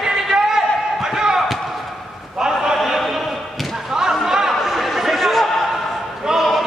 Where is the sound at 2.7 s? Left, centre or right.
Centre.